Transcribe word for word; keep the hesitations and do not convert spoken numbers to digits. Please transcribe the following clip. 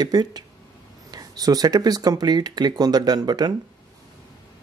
It. So setup is complete. Click on the done button.